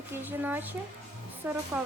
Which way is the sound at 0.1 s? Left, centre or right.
Centre.